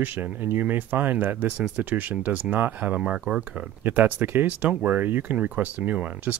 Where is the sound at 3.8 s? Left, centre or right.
Right.